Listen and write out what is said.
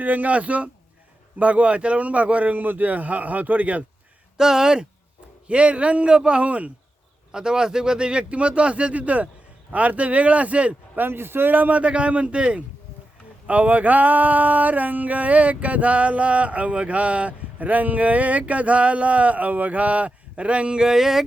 रंग असो भगवा, त्याला म्हणून भगवा रंग म्हणतोय. हा हा थोडक्यात. तर हे रंग पाहून आता वास्तविक ते व्यक्तिमत्व असेल तिथं अर्थ वेगळा असेल, पण आमची सोयरा माता काय म्हणते? अवघा रंग एक झाला, अवघा रंग एक झाला, अवघा रंग एक.